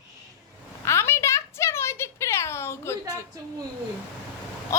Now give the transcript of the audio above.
আমি ডাকছি আর ওই দিক ফিরে আউ করছে। ডাকছে, we we.